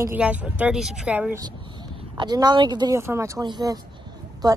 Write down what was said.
Thank you guys for 30 subscribers. I did not make a video for my 25th, but